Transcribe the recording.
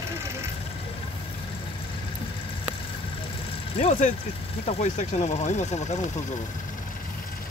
Ni ba sai tuta ko section na ba fa, ina son ba ka san to zo.